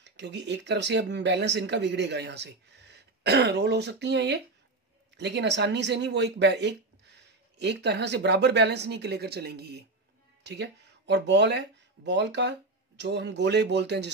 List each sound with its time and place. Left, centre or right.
0.0 s speech: right